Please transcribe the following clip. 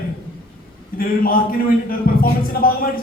ഇതിലൊരു മാർക്കിന് വേണ്ടിയിട്ട്, ഒരു പെർഫോമൻസിന്റെ ഭാഗമായിട്ട്.